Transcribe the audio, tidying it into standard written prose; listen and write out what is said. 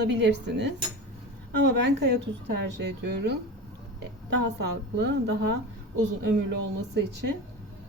Kullanabilirsiniz. Ama ben kaya tuzu tercih ediyorum. Daha sağlıklı, daha uzun ömürlü olması için.